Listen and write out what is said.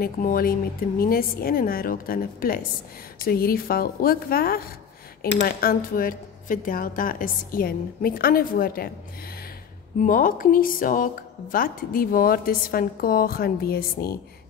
Ek maal hier met 'n minus 1 en hy raak dan 'n plus. So hierdie val ook weg en my antwoord vir delta is 1. Met ander woorde, maak nie saak wat die waardes van k gaan wees nie.